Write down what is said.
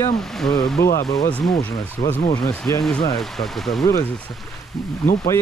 Была бы возможность, я не знаю, как это выразиться, ну, поехать.